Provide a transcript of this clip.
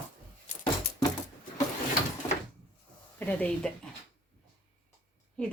പിന്നെ ഇത്.